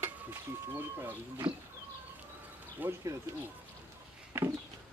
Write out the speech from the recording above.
Kesin Ovacık bayağı bizim bu. Ovacık herhalde o.